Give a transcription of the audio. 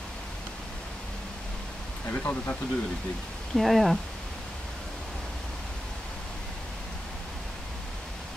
Hij weet altijd dat de deur is dicht. Ja.